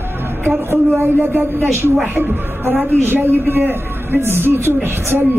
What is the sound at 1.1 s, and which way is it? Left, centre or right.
A man's voice, right.